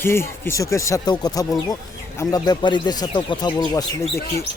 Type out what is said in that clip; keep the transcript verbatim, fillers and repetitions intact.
কি কৃষকের সাথেও কথা বলবো, আমরা ব্যাপারীদের সাথেও কথা বলবো। আসলে দেখি।